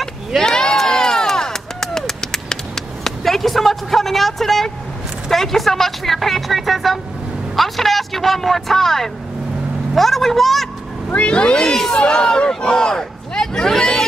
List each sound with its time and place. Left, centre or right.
0.4 s a sound: centre
5.3 s speech: centre
11.1 s speech: left; by 14.0 s centre